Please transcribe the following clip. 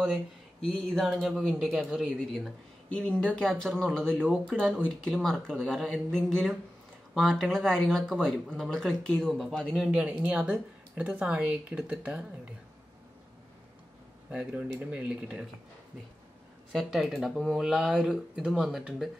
അതെ, ഇതാണ് ഞാൻ ഇപ്പോൾ വിൻഡോ ക്യാപ്ചർ ചെയ്തിരിക്കുന്നത്. ഈ വിൻഡോ ക്യാപ്ചർ എന്നുള്ളത് ലോക്ക് ഇടാൻ ഒരിക്കലും മറക്കരുത്. കാരണം എന്തെങ്കിലും മാറ്റങ്ങൾ കാര്യങ്ങളൊക്കെ വരും നമ്മൾ ക്ലിക്ക് ചെയ്ത് പോകുമ്പോൾ. അപ്പോൾ അതിന് വേണ്ടിയാണ്. ഇനി അത് എടുത്ത് താഴേക്ക് എടുത്തിട്ടാൽ എവിടെയാണ് ബാക്ക്ഗ്രൗണ്ടിന്റെ മേളിലേക്ക് ഇട്ട് ഓക്കെ സെറ്റായിട്ടുണ്ട്. അപ്പോൾ മുകളിൽ ആ ഒരു ഇതും വന്നിട്ടുണ്ട്.